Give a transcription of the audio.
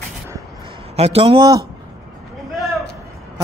Attends-moi.